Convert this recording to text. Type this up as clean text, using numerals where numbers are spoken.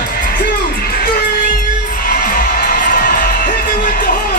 2, 3. Hit me with the horn.